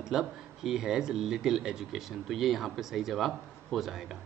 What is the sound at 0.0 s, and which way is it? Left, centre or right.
Speech, centre.